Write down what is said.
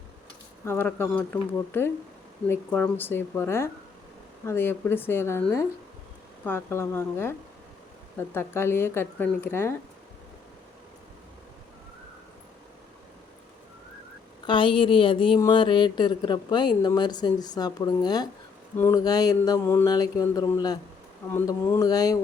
அவரைக்காய் மட்டும் போட்டு இன்றைக்கி குழம்பு செய்ய போகிறேன். அதை எப்படி செய்யலான்னு பார்க்கலாம் வாங்க. தக்காளியே கட் பண்ணிக்கிறேன். காய்கறி அதிகமாக ரேட்டு இருக்கிறப்ப இந்த மாதிரி செஞ்சு சாப்பிடுங்க. 3 காய் இருந்தால் 3 நாளைக்கு வந்துடும்ல. அந்த 3 காயும்.